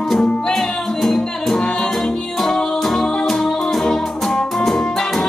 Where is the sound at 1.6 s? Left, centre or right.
Centre.